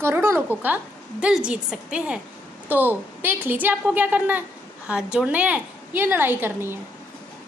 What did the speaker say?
करोड़ों लोगों का दिल जीत सकते हैं। तो देख लीजिए आपको क्या करना है, हाथ जोड़ने हैं या लड़ाई करनी है।